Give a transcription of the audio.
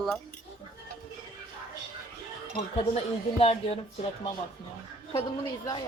Kadına iyi günler diyorum, suratıma bakmıyor. Kadın bunu izler.